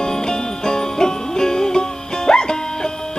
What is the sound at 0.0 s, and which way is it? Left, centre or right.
Music, left.